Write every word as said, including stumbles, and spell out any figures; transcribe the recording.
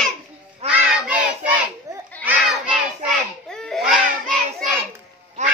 A B C A B C A B C.